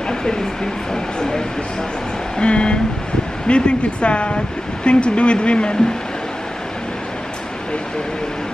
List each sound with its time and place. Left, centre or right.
2.3 s speech: left